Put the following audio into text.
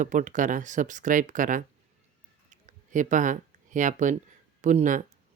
Support करा, subscribe करा. हे पहा, हे आपण पुन्हा.